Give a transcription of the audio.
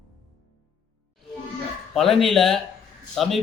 பழனியில்.